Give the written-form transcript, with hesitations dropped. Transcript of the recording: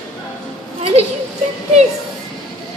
How did you get this?